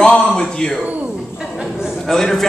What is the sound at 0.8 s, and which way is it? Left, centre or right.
Speech, right.